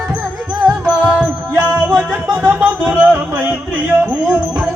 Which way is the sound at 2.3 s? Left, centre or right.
Right.